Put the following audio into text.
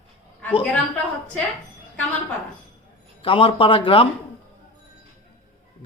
আর গ্রামটা হচ্ছে কামারপাড়া। কামারপাড়া গ্রাম।